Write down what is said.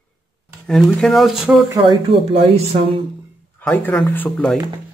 And we can also try to apply some high current supply.